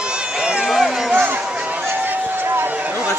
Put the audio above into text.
No, that's